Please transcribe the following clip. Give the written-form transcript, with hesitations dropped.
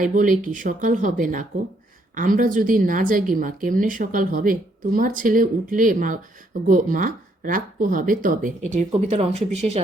বলে কি সকাল হবে না কো? আমরা যদি না জাগি মা, কেমনে সকাল হবে? তোমার ছেলে উঠলে মা গো মা, রাত পোহাবে তবে। এটি কবিতার অংশ বিশেষ।